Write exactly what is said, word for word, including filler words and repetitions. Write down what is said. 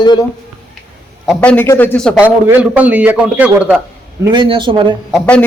వేలు అబ్బాయి నీకే తెచ్చిస్తా, పదమూడు వేల రూపాయలు నీ అకౌంట్కే కొడతా. నువ్వేం చేస్తావు మరి? అబ్బాయి.